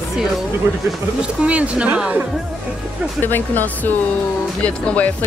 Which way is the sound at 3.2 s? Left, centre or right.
Left.